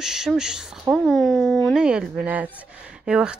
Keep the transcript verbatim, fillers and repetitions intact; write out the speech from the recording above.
الشمس سخونة يا البنات. ايوا.